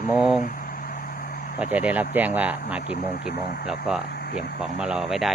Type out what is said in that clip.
โมง ก็จะได้รับแจ้งว่ามากี่โมงกี่โมงเราก็เตรียมของมารอไว้ได้